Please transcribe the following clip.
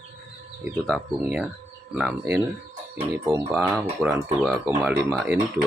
Itu tabungnya 6 in. Ini pompa ukuran 2,5 in,